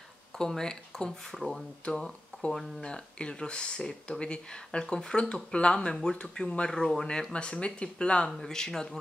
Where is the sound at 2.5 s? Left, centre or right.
Centre.